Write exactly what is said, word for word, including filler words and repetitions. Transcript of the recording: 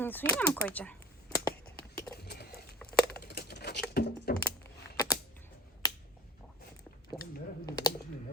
Suyuna mı koyacaksın?